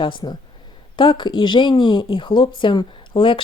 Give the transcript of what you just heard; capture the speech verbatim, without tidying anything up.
Так і Жені, і хлопцям легше.